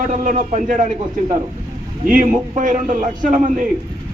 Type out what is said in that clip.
తోటల్లోనో పనిచేయడానికి వస్తుంటారు. ఈ 32 లక్షల మంది.